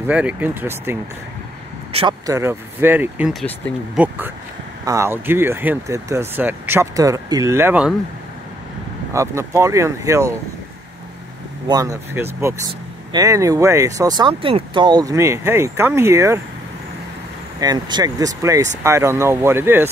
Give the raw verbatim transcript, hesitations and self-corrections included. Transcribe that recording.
Very interesting chapter of very interesting book. I'll give you a hint. It is uh, chapter eleven of Napoleon Hill, one of his books. Anyway, so something told me, hey, come here and check this place. I don't know what it is.